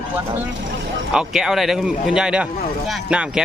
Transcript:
เอาแกะเอาได้เด้อคุณยายเด้อ น้ำแกะ